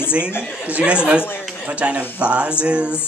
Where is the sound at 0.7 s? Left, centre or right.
Right.